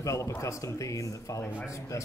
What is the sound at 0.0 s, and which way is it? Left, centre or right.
Speech, left.